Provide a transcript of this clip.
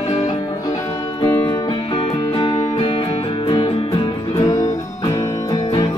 (no speech)